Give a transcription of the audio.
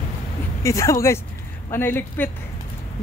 Kita mo guys, panay ligpit.